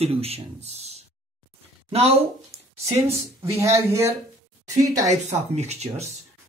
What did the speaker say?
Solutions. Now, since we have here three types of mixtures,